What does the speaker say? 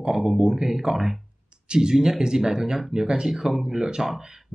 Cọ gồm 4 cái cọ này. Chỉ duy nhất cái dịp này thôi nhá. Nếu các anh chị không lựa chọn.